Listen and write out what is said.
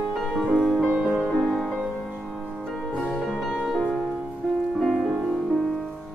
(no speech)